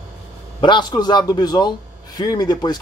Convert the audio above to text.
Braço cruzado do Bison, firme depois.